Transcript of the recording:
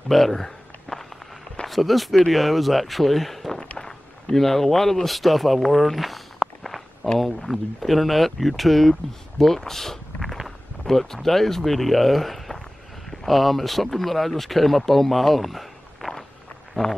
Better. So this video is actually, you know, a lot of the stuff I've learned on the internet, YouTube, books, but today's video is something that I just came up on my own.